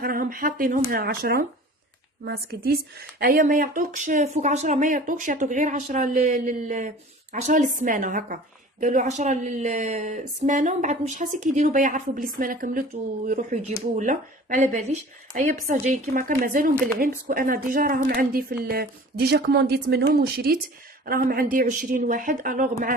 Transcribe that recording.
راهم حاطينهم ها 10 ماسك 10. ايا ما يعطوكش فوق 10، ما يعطوكش، يعطوك غير 10 10 للسمانه هكا. قالوا 10 للسمانه، ومن بعد مش حاسه كيديروا باه يعرفوا بلي السمانه كملت ويروحوا يجيبوا ولا ما على باليش. هيا بصح جايين كيما هكا مازالوا مبلعين، parce que أنا déjà راهم عندي déjà كومونديت منهم وشريت، راهم عندي 20 واحد. Alors مع.